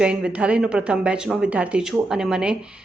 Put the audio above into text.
જૈન વિદ્યાલયનો પ્રથમ બેચનો વિદ્યાર્થી છું અને મને